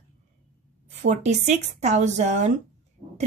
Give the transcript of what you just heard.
46,000.